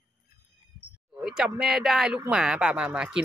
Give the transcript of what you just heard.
โอ้ยจำแม่ได้ลูกหมาป่ะมามากิน